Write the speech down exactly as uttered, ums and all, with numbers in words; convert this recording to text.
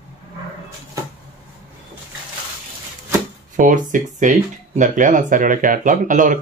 Four six eight இந்த இருக்கு இல்லையா, அந்த சாரியோட கேட்லாக். நல்ல ஒரு